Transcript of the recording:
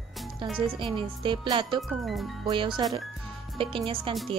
Entonces en este plato, como voy a usar pequeñas cantidades.